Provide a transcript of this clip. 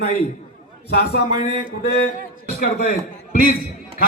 नाही. 6-6 महिने कुठे करतायत, प्लीज.